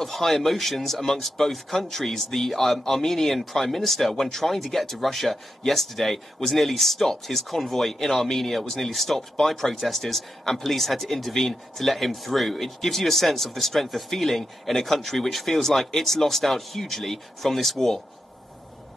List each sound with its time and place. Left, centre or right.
0.0 s speech: centre